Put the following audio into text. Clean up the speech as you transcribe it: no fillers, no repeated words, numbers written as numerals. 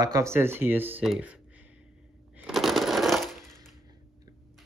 Black Ops says he is safe.